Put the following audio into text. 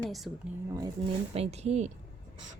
ในสูตรนี้น้องแอดเน้นไปที่